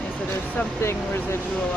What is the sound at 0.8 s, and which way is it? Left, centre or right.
Speech, left.